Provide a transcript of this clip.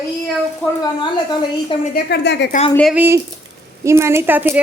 એ ખોલવાનું હાલે તો એ તમને દેખાડ દે કે કામ લેવી. એમાં નીતાથી.